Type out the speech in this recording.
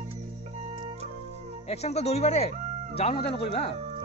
Action কৰি দৌৰিবা দে, যাওঁ নাযাওঁ নকৰিবা হা।